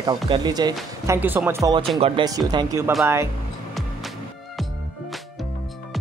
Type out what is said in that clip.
Checkout कर लीजिए। Thank you so much for watching, God bless you, thank you, bye bye.